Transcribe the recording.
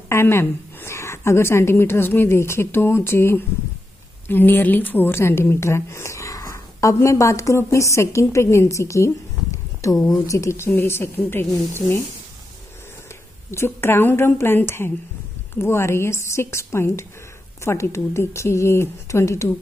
mm। अगर सेंटीमीटर्स में देखें तो ये नियरली 4 सेंटीमीटर है। अब मैं बात करूँ अपनी सेकंड प्रेगनेंसी की, तो जी देखिए मेरी सेकंड प्रेगनेंसी में जो crown rump length है वो आ रही है 6.42। देखिए ये 22।